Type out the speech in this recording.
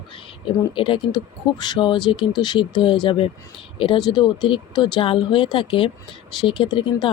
এবং এটা কিন্তু খুব সহজে কিন্তু সিদ্ধ হয়ে যাবে। এটা যদি অতিরিক্ত জাল হয়ে থাকে সেক্ষেত্রে কিন্তু।